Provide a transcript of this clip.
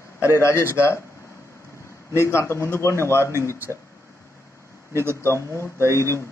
అరే రాజేష్గా, నీకు అంత ముందు కూడా నేను వార్నింగ్ ఇచ్చా, నీకు దమ్ము ధైర్యం.